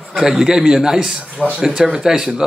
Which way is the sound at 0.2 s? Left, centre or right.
Centre.